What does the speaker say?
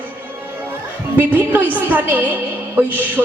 বিভিন্ন স্থানে ওই।